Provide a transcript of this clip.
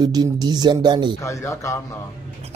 D'une dizaine d'années. K'a yira k'a na.